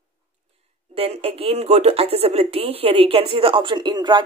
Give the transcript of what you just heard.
Then again go to accessibility. Here you can see the option